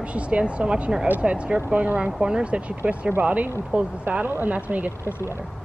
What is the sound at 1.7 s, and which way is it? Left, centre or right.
Speech, right.